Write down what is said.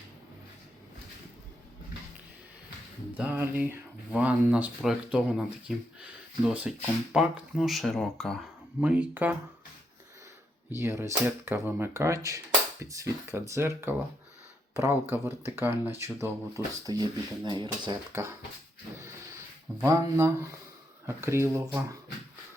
Далі ванна спроєктована таким досить компактно, широка мийка. Є розетка, вимикач, підсвітка дзеркала, пралка вертикальна, чудово, тут стає біля неї розетка. Ванна акрилова.